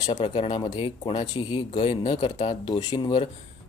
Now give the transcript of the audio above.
अशा प्रकरणामध्ये कोणाचीही गय न करता दोषींवर.